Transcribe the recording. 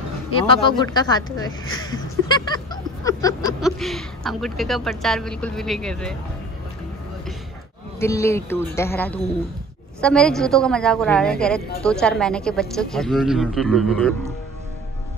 ये पापा गुटखा खाते हुए। हम गुटखे का प्रचार बिल्कुल भी नहीं कर रहे। दिल्ली टू देहरादून। सब मेरे जूतों का मजाक उड़ा रहे हैं, कह रहे 2-4 महीने के बच्चों की।